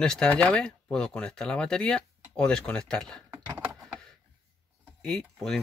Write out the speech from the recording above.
Con esta llave puedo conectar la batería o desconectarla. Y puedo